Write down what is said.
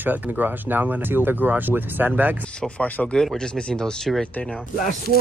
Truck in the garage. Now I'm gonna seal the garage with sandbags. So far, so good. We're just missing those two right there now. Last one.